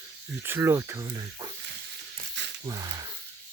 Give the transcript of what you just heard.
줄로 겨울에 있고. 와.